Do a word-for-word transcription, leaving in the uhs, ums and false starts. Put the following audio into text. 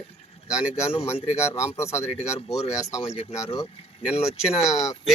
దానికి గాను మంత్రి గారు రాంప్రసాద్ రెడ్డి గారు బోరు వేస్తామని చెప్పినారు. నిన్న వచ్చిన.